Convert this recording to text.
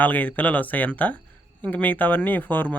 4-5 పిల్లలు వస్తాయి ఎంత. ఇంక మిగతావన్నీ 4.